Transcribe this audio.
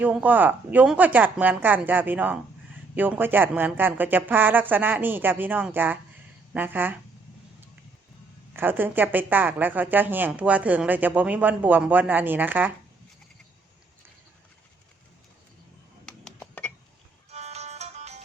ยุงก็จัดเหมือนกันจ้าพี่น้อง ยุงก็จัดเหมือนกันก็จะพาลักษณะนี้จ้าพี่น้องจ้า นะคะ เขาถึงจะไปตากแล้วเขาจะแห้งทั่วถึงเลยจะบ่มีบ่อนบวมบ่อนอันนี้นะคะ